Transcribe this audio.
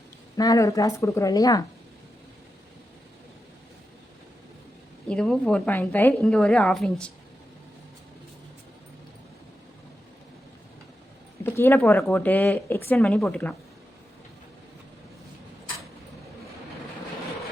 மேலே ஒரு கிராஸ் கொடுக்குறோம் இல்லையா, இதுவும் 4.5. இங்கே ஒரு 1/2 இன்ச். இப்போ கீழே போடுற கோட்டு எக்ஸ்டெண்ட் பண்ணி போட்டுக்கலாம்.